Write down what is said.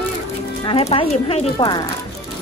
ให้ป้าหยิบให้ดีกว่า